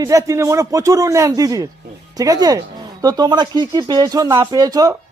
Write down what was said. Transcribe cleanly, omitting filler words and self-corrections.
এটা তৃণমূলের প্রচুর উন্নয়ন দিদির, ঠিক আছে? তো তোমরা কি কি পেয়েছো না পেয়েছো?